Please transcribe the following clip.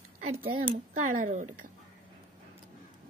അടുത്തത് നമുക്ക് കളർ കൊടുക്കാം.